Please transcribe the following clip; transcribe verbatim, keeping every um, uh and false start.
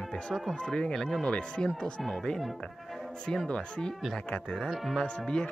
Empezó a construir en el año novecientos noventa, siendo así la catedral más vieja.